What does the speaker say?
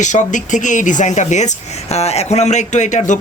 সব দিক থেকে এই ডিজাইনটা বেস্ট। এখন আমরা একটু এটার।